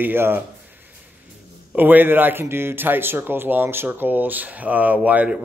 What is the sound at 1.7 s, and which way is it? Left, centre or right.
Speech, right.